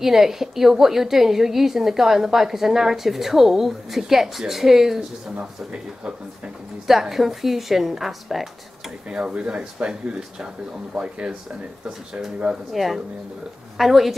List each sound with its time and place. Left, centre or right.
0.0 s a woman's voice: centre
6.9 s a woman's voice: centre
9.1 s a woman's voice: centre
11.0 s speech: right
12.7 s a woman's voice: centre